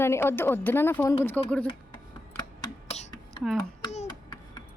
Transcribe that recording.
వద్దు వద్దు నాన్న, ఫోన్ గుంజుకోకూడదు.